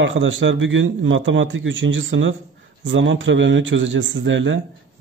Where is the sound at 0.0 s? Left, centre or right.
Right.